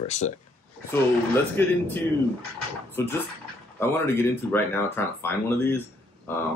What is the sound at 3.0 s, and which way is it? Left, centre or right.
Speech, centre.